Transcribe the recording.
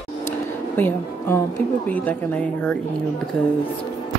But yeah, people be thinking they ain't hurting you because